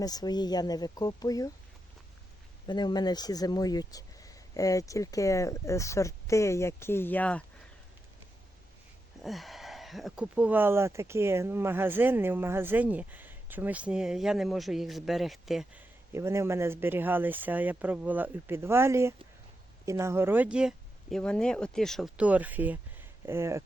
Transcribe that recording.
Свої я не викопую. Вони в мене всі зимують. Тільки сорти, які я купувала такі, ну, магазини, в магазині, чомусь я не можу їх зберегти. І вони в мене зберігалися. Я пробувала і в підвалі, і на городі, і вони оті, що в торфі.